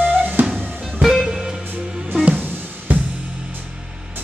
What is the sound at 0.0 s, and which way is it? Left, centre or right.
Music, right.